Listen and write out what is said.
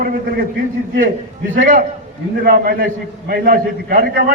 తీర్చిదిద్దే దిశగా ఇందిరా మహిళా శక్తి కార్యక్రమాన్ని.